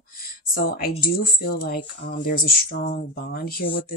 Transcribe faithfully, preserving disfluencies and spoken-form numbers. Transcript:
So I do feel like, um, there's a strong bond here with this.